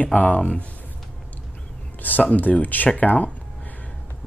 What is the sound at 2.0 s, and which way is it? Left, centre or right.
Speech, left.